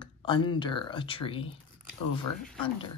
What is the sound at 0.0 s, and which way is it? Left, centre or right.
Speech, centre.